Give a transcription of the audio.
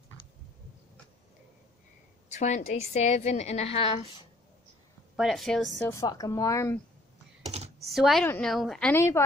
27 and a half, but it feels so fucking warm. So I don't know. Anybody